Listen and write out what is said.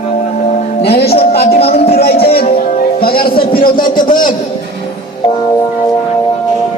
ज्ञानेश्वर, पाठीमागून फिरवायचे. पगार सर फिरवतायत ते बघ.